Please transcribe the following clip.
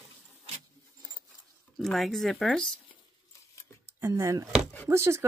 Like zippers. And then let's just go